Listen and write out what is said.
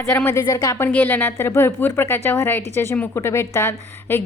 बाजारामध्ये जर का आपण गेलं ना तर भरपूर प्रकारच्या व्हरायटीचे असे मुकुटं भेटतात. एक.